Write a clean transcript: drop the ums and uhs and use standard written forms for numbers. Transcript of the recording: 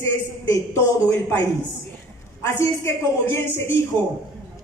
De todo el país. Así es que, como bien se dijo,